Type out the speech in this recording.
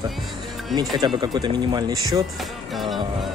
Иметь хотя бы какой-то минимальный счет.